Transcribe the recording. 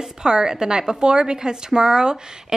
This part the night before because tomorrow